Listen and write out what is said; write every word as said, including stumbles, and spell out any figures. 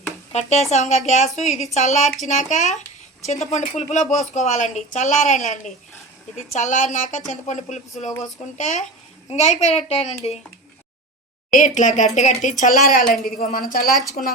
కట్టేసాంగా gas. ఇది చల్లార్చినాక చింతపండు పులుపులో పోసుకోవాలండి. చల్లారాలండి. ఇది చల్లారినాక చింతపండు పులుపులో పోసుకుంటే ఇంకా అయిపోయినట్టేనండి. ఇట్లా గడ్డ కట్టి చల్లారాలండి. ఇదిగో మనం చల్లార్చుకున్నాం.